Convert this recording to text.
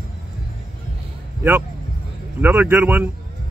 Yep, another good one.